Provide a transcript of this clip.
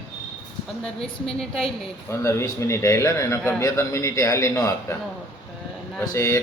15-20 minute આઈલી. 15-20 minute હાલ્યા ને, નકર 2-3 મિનિટે હાલી ન આપતા. ના. પછી.